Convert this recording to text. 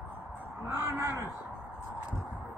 No, Naris.